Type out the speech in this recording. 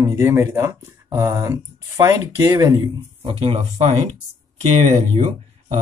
இதே மாதிரி தான் find K value, ஓகேங்களா? Find K value.